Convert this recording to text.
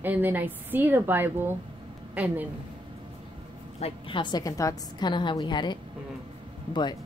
And then I see the Bible and then like have second thoughts, kind of how we had it. But.